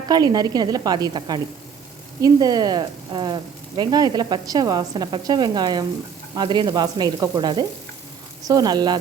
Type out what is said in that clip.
தக்காளி நறுக்கினதில் பாதி தக்காளி. இந்த வெங்காயத்தில் பச்சை வாசனை, பச்சை வெங்காயம் மாதிரி அந்த வாசனை இருக்கக்கூடாது. ஸோ நல்லா.